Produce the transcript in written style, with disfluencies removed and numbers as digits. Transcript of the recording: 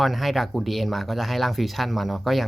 ให้ดรากูน DN มาก็จะให้ร่างฟิวชั่นมาเนาะก็ยัง